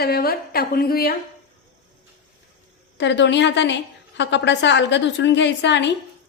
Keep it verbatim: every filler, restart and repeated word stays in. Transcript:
तव्यावर टाकून घेऊया. तर दोन्ही हाताने हा कपडा असा अलगद उचलून घ्यायचा आणि.